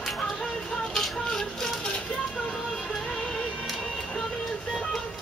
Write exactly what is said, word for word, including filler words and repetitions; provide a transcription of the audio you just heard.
I heard Papa call himself a jack of all trades. Come here, that was.